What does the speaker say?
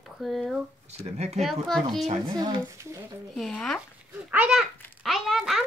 Prøve. Så dem her kan I putte på nogle tegninger. Ja. Ej, der er en.